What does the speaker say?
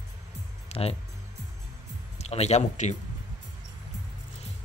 Đấy. Con này giá 1 triệu.